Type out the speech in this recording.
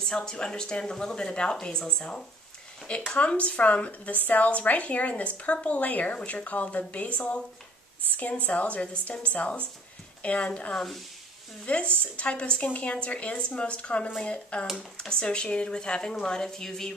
This helps you understand a little bit about basal cell. It comes from the cells right here in this purple layer, which are called the basal skin cells or the stem cells. And this type of skin cancer is most commonly associated with having a lot of UV.